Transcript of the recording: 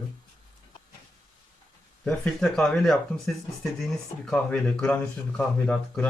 Ben filtre kahveyle yaptım. Siz istediğiniz bir kahveyle, granülsüz bir kahveyle, artık.